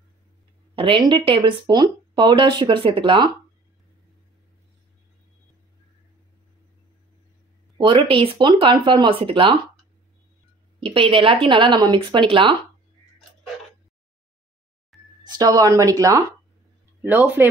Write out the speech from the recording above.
2 table spoon powder sugar சேர்த்துக்கலாம். 1 teaspoon cornflour மாவு சேர்த்துக்கலாம். இப்போ இது எல்லாத்தையும் நல்லா நம்ம மிக்ஸ் பண்ணிக்கலாம். ஸ்டவ் ஆன் பண்ணிக்கலாம். Low flame.